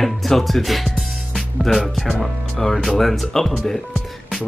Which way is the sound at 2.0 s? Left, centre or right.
Centre.